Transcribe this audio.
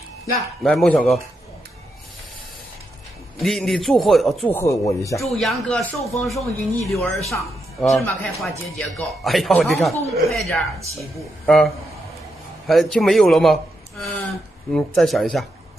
来，梦想哥，你祝贺我一下。祝杨哥顺风顺雨，逆流而上，芝麻开花节节高。哎呀，你看，成功快点起步。啊，还就没有了吗？嗯。嗯，再想一下。